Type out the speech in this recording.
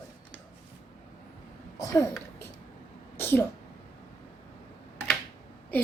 커요, 이렇게. 길어. 네.